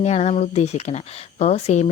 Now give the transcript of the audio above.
തന്നെയാണ് നമ്മൾ ഉദ്ദേശിക്കുന്നത്. അപ്പോൾ സേമിയ.